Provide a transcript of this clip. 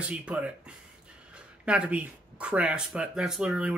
As he put it. Not to be crass, but that's literally what